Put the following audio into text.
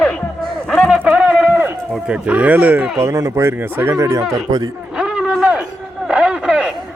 Okay okay, 7-11 போயிருங்க. Second ரெடியா தற்போது.